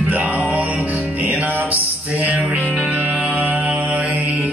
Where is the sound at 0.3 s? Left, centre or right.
Right.